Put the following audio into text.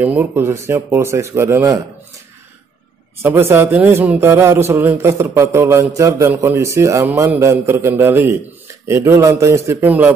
Timur, khususnya Polsek Sukadana. Sampai saat ini sementara arus lalu lintas terpantau lancar dan kondisi aman dan terkendali. Edo Lantai TV.